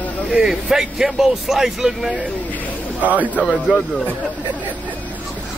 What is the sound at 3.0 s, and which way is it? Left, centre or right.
Speech, right.